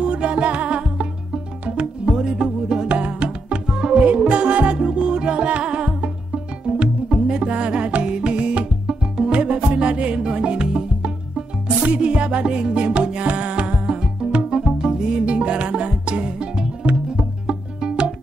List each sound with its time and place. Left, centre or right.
0.0 s music: right
1.8 s music: right
8.8 s music: centre
9.3 s music: right